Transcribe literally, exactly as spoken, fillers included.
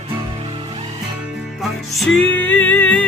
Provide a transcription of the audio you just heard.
당신.